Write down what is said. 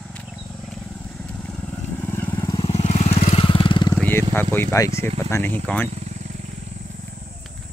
तो ये था कोई बाइक से, पता नहीं कौन।